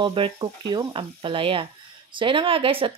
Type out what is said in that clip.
Overcook yung ampalaya. So, ayun na nga guys, at